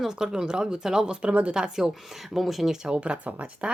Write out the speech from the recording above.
Skorpion zrobił celowo, z premedytacją, bo mu się nie chciało pracować, tak?